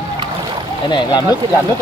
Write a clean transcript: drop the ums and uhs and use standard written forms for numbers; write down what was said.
Đây này, làm nước.